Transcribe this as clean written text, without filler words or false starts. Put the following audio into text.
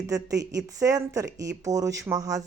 І центр, і поруч магазин.